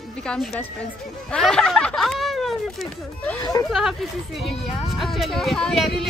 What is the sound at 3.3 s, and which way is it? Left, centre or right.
Speech, centre.